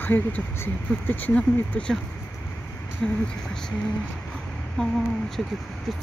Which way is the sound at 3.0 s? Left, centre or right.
Centre.